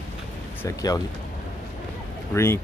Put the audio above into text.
Esse aqui é o Ring.